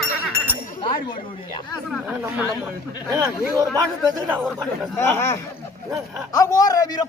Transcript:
நம்ம நீங்க ஒரு பாட்டு பேசுங்க, நான் ஒரு பாட்டு பேசுறேன். அகோர வீர.